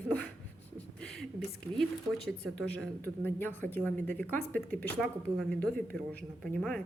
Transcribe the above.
Бісквіт хочеться теж. Тут на днях хотіла медовика спекти, пішла, купила медові пирожные, понимаете?